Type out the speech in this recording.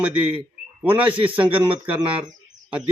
मध्ये कोणाशी संगनमत करणार?